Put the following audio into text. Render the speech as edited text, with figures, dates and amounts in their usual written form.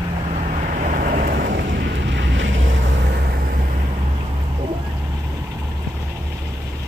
(no speech)